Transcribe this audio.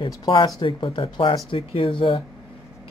It's plastic, but that plastic is